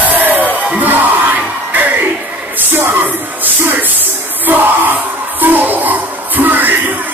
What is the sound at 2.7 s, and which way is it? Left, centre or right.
Music, right.